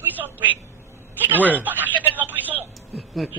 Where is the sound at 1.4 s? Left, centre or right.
Left.